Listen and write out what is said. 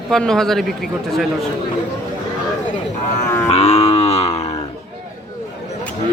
53,000-এ বিক্রি করতে চাই দর্শক।